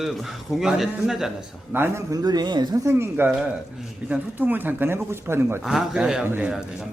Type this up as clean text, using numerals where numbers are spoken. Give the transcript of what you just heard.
공연이 끝나지 않아서. 많은 분들이 선생님과 일단 소통을 잠깐 해보고 싶어하는 것 같아요. 아, 그래요, 그래요. 네.